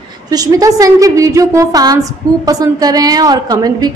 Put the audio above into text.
सुष्मिता सेन के वीडियो को फैंस खूब पसंद कर रहे हैं और कमेंट भी।